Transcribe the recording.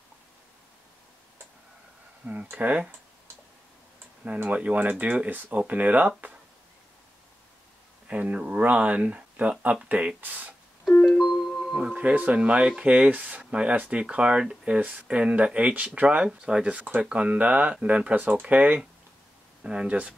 Okay, and then what you want to do is open it up and run the updates. Okay, so in my case, my SD card is in the H drive, so I just click on that and then press OK, and then just